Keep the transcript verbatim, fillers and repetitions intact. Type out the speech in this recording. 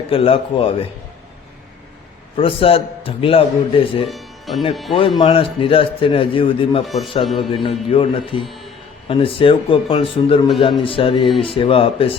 કે લાખો આવે, પ્રસાદ ઢગલા બોઢે છે અને કોઈ માણસ નિરાશ થઈને હજી સુધીમાં પ્રસાદ વગરનો ગયો નથી. અને સેવકો પણ સુંદર મજાની સારી એવી સેવા આપે છે.